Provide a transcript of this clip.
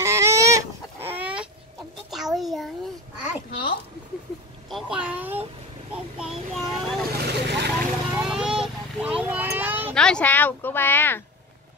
Nói sao cô ba?